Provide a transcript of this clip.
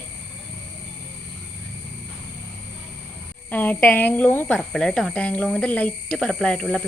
ടാങ്ലോങ് purple കേട്ടോ. ടാങ്ലോങ്ങിന്റെ light പർപ്പിളായിട്ടുള്ള.